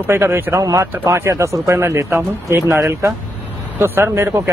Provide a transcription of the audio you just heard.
रुपए का बेच रहा हूँ, मात्र 5 या 10 रुपए मैं लेता हूँ एक नारियल का। तो सर मेरे को।